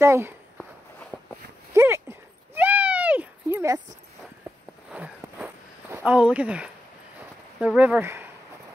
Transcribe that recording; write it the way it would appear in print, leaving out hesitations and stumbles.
Stay. Get it. Yay! You missed. Oh, look at the river.